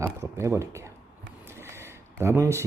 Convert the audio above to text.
앞으로 빼버릴게요. 남은 식.